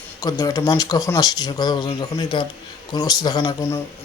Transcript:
একটা মানুষ কখন আসে কথা বলছেন? যখনই তার কোনো অস্ত্র থাকে না, কোনো।